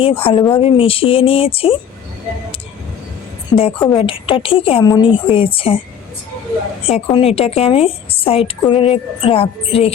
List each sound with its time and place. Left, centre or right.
0.0 s a woman's voice: centre
3.5 s a woman's voice: centre
6.8 s a woman's voice: centre